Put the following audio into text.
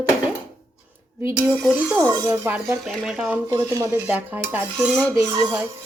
Video করি তো, এবার বারবার ক্যামেরাটা অন করে তোমাদের দেখায়, তার জন্য দেরি হয়।